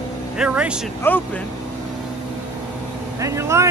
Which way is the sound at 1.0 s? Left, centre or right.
Centre.